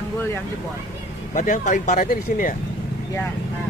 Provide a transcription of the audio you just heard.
Tanggul yang jebol. Berarti yang paling parah itu di sini ya? Ya.